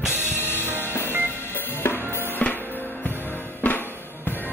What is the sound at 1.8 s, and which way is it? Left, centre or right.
Drum kit, left.